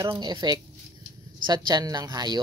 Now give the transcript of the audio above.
Merong effect sa tiyan ng hayop.